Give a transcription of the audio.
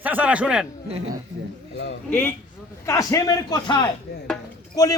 চাচারা শুনেন, এই কাশেমের কথায় কলি।